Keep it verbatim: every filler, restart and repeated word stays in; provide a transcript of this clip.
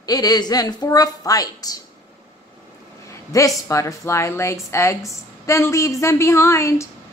It is in for a fight. This butterfly lays eggs, then leaves them behind.